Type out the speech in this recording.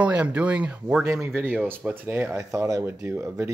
Normally I'm doing wargaming videos, but today I thought I would do a video.